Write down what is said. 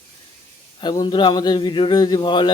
আর বন্ধুরা, আমাদের ভিডিওটা যদি ভালো লাগে।